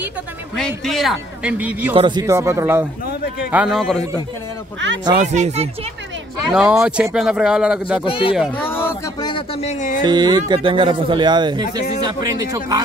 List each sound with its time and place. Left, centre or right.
0.6 s speech: centre
2.0 s speech: centre
5.1 s speech: right
6.5 s speech: centre
8.0 s speech: left
8.4 s a sound: centre
9.3 s speech: left
10.0 s speech: centre